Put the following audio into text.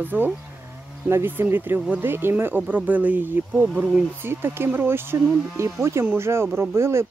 На 8 літрів води, і ми обробили її по бруньці таким розчином, і потім вже обробили.